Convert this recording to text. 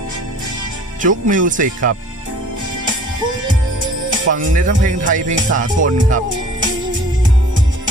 จุกมิวสิกครับ ฟังในทั้งเพลงไทยเพลงสากลครับ